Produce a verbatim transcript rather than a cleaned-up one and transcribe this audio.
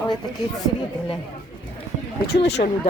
Але такий цвіт, глянь. Ви чули, що Люда?